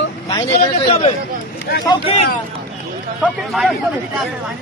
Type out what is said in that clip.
চলে যেতে হবে। শৌখিন, শৌখিন।